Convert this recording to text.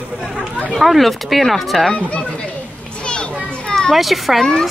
I would love to be an otter. Where's your friends?